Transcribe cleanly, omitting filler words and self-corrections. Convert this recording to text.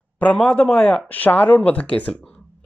പ്രമാദമായ ഷാരോൺ വധക്കേസിൽ.